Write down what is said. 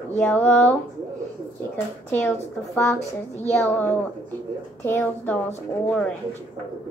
Yellow, because Tails the Fox is yellow, Tails doll's orange.